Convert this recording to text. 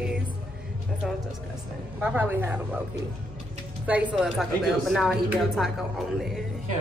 That sounds disgusting. But I probably had them low key. I used to love Taco Bell, but now I eat Del Taco only.